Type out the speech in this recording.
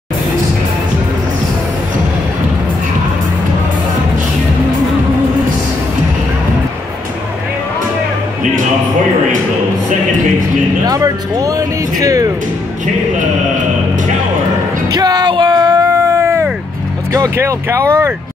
Leading off for your Angels, second baseman number 22, Caleb Cowart. Cowart! Let's go, Caleb Cowart!